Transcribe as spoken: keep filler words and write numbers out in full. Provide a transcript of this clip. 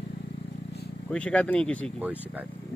कोई शिकायत नहीं किसी की? कोई शिकायत नहीं।